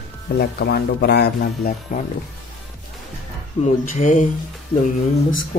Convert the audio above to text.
Black commando पर आया अपना ब्लैक कमांडो। मुझे।